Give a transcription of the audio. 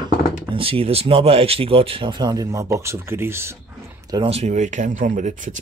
And see this knob I actually got, I found in my box of goodies. Don't ask me where it came from, but it fits